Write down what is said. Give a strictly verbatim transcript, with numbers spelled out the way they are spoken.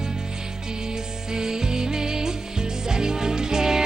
Do you see me? Does anyone care?